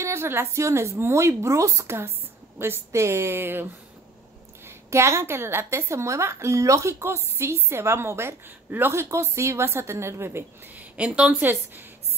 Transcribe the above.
Tienes relaciones muy bruscas, que hagan que la T se mueva, lógico sí se va a mover, lógico sí vas a tener bebé. Entonces,